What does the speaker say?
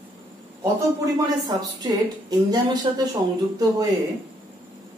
কত পরিমাণে সাবস্ট্রেট এনজাইমের সাথে সংযুক্ত হয়ে।